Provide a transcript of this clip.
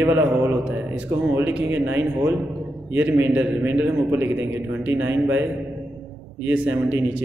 ये वाला होल होता है, इसको हम होल लिखेंगे 9 होल, ये रिमाइंडर हम ऊपर लिख देंगे 29 बाय ये 70 नीचे।